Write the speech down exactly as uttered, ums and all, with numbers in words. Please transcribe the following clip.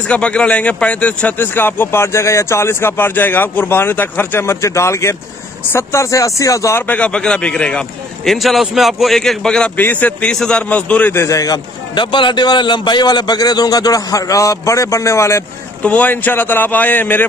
का बकरा लेंगे पैंतीस छत्तीस का आपको पड़ जाएगा या चालीस का पड़ जाएगा। कुर्बानी तक खर्चे मर्चे डाल के सत्तर से अस्सी हजार रुपए का बकरा बिकरेगा इंशाल्लाह। उसमें आपको एक एक बकरा बीस से तीस हजार मजदूरी दे जाएगा। डबल हड्डी वाले लंबाई वाले बकरे दूंगा, थोड़ा बड़े बनने वाले, तो वो इंशाल्लाह ताला आप आए मेरे।